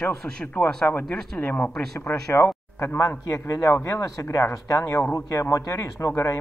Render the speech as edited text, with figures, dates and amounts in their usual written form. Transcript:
Su šituo savo dirstelėjimu prisiprašiau, kad man kiek vėliau vėl atsigręžus, ten jau rūkė moteris, nugara.